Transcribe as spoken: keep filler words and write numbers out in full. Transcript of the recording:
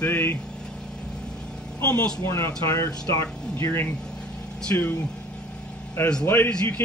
A almost worn out tire, stock gearing, to as light as you can.